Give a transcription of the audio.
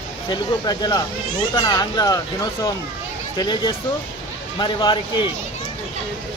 తెలుగు ప్రజల నూతన ఆంగ్ల దినోత్సవం తెలియజేస్తూ మరి వారికి.